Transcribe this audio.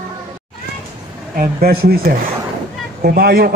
And best wishes. Humayo.